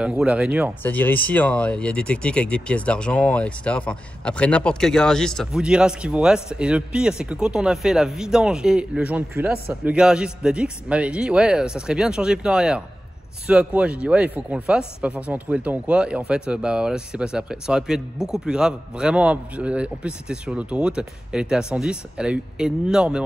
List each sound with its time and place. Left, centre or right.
0.0 s speech: centre
0.8 s speech: centre